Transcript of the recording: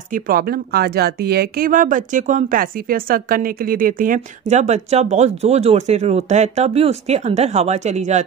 की प्रॉब्लम आ जाती है। कई बार बच्चे को हम पैसिफियर सक करने के लिए देते हैं, जब बच्चा बहुत जोर जोर से रोता है तब भी उसके अंदर हवा चली जाती।